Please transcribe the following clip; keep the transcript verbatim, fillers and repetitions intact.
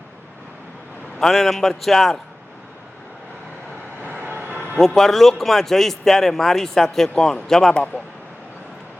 અને નંબર ચાર, હું પરલોકમાં જઈશ ત્યારે મારી સાથે કોણ? જવાબ આપો.